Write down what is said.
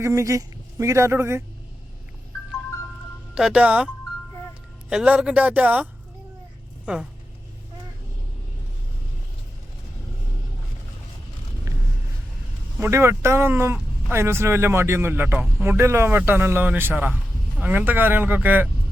Mickey Mickey Tata കൊടുക്ക്. ടാറ്റാ, എല്ലാവർക്കും ടാറ്റാ. ആ മുടി വെട്ടാനൊന്നും അതിനൂസിന് വലിയ മടിയൊന്നും ഇല്ല കേട്ടോ. മുടിയെല്ലാം വെട്ടാനെല്ലാം അവന് ഉഷാറാ. അങ്ങനത്തെ കാര്യങ്ങൾക്കൊക്കെ.